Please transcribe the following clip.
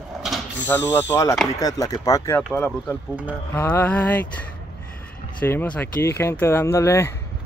Un saludo a toda la clica de Tlaquepaque, a toda la bruta Alpugna. Ay, seguimos aquí, gente, dándole.